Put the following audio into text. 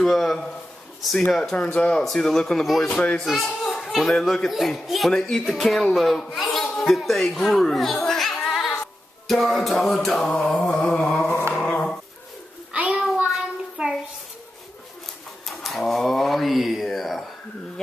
See how it turns out. See the look on the boys' faces when they look at when they eat the cantaloupe that they grew. Dun dun dun! I want one first. Oh yeah.